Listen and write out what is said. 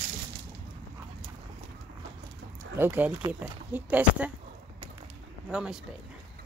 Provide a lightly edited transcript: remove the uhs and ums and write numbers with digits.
Leuk hè, die kippen. Niet pesten. Wel mee spelen.